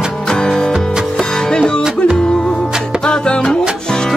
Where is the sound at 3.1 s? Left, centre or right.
Centre.